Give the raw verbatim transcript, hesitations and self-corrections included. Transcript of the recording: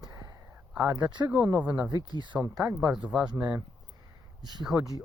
A dlaczego nowe nawyki są tak bardzo ważne, jeśli chodzi